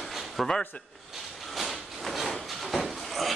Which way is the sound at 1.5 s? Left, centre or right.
Centre.